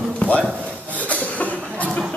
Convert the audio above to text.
What?